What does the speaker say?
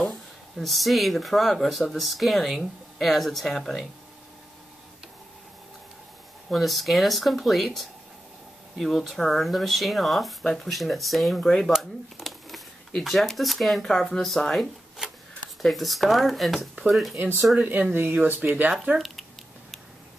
And see the progress of the scanning as it's happening. When the scan is complete, you will turn the machine off by pushing that same gray button, eject the scan card from the side, take the card and insert it in the USB adapter.